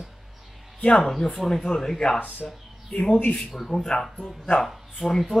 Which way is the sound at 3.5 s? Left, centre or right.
Centre.